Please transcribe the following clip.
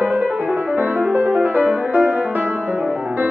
(no speech)